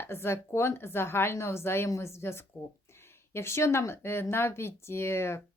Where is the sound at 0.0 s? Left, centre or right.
Left.